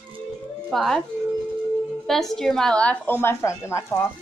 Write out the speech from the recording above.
5. Best year of my life, all my friends in my class.